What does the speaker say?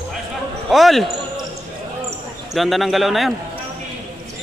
All! Ganda ng galaw na yun.